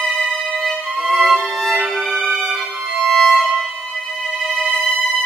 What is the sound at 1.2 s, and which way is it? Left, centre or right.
Music, centre.